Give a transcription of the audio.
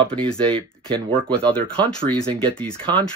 Companies, they can work with other countries and get these contracts.